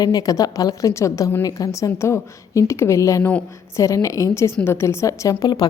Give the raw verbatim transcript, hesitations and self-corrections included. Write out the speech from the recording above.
శరణ్య కదా పలకరించొద్దామని కన్సర్న్తో ఇంటికి వెళ్ళాను. శరణ్య ఏం చేసిందో తెలుసా? చెంపలు.